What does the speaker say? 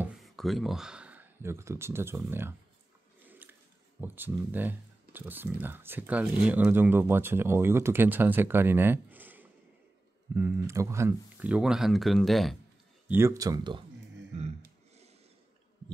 거의 뭐 여기도 진짜 좋네요. 멋진데 좋습니다. 색깔이 어느 정도 맞춰져. 이것도 괜찮은 색깔이네. 요거는 한 그런데 2억 정도.